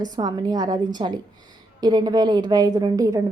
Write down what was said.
స్వామిని ఆరాధించాలి. ఈ 2025 నుండి